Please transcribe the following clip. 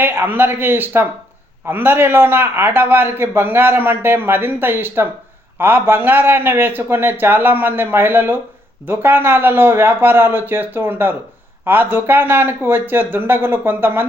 అందరికీ ఇష్టం. అందరిలోన ఆడవారికి బంగారం అంటే మరింత ఇష్టం. ఆ బంగారాన్ని వేసుకునే చాలామంది మహిళలు దుకాణాలలో వ్యాపారాలు చేస్తూ ఉంటారు. ఆ దుకాణానికి వచ్చే దుండగులు కొంతమంది.